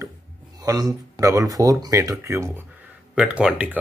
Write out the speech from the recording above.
144 meter cube wet quantity.